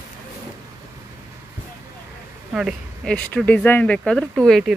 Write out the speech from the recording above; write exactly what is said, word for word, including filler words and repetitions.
ನೋಡಿ, ಎಷ್ಟು ಡಿಸೈನ್ ಬೇಕಾದರೂ ಟೂ ಏಯ್ಟಿ.